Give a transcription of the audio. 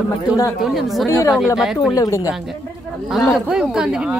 தோண்டி தோண்டி அந்த சுரங்கப்பாதையை தயார் மட்டும் உள்ள விடுங்க. அங்கே போய் உட்காந்துக்கிட்டு.